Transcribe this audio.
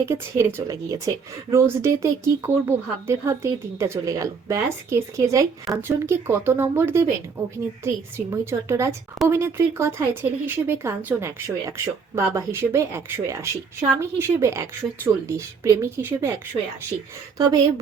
থেকে ছেড়ে চলে গিয়েছে। রোজ ডেতে কি করব ভাবতে ভাবতে দিনটা চলে গেল। ব্যাস কেস খেয়ে যাই। কাঞ্চনকে কত নম্বর দেবেন অভিনেত্রী শ্রীময়ী চট্টরাজ? অভিনেত্রীর কথায় ছেলে হিসেবে কাঞ্চন 100-এ 100, বাবা হিসেবে 100-এ 80, স্বামী হিসেবে 140, প্রেমিক হিসেবে 180। তবে